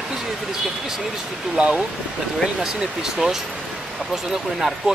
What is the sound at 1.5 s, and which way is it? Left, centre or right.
Speech, centre.